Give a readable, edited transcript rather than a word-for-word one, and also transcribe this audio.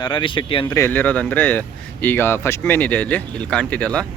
ನರಹರಿ ಶೆಟ್ಟಿ ಅಂದರೆ ಎಲ್ಲಿರೋದಂದರೆ ಈಗ first main ಇದೆ ಇಲ್ಲಿ ಕಾಣ್ತಿದೆಯಲ್ಲ.